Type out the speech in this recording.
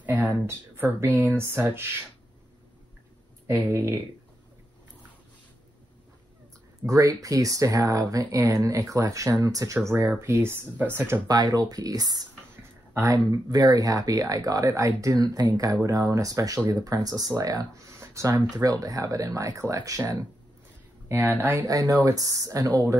And for being such a great piece to have in a collection, such a rare piece, but such a vital piece, I'm very happy I got it. I didn't think I would own, especially the Princess Leia. So I'm thrilled to have it in my collection. And I know it's an older